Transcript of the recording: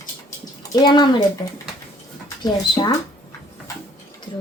Ile mam ryby? Pierwsza.